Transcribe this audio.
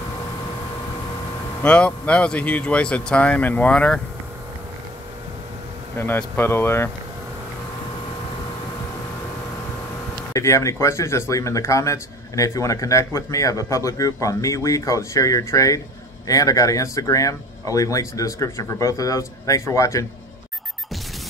Well, that was a huge waste of time and water. Got a nice puddle there. If you have any questions, just leave them in the comments. And if you want to connect with me, I have a public group on MeWe called Share Your Trade. And I got an Instagram. I'll leave links in the description for both of those. Thanks for watching.